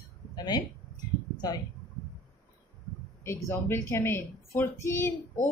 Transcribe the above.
تمام؟ طيب، example كمان 14.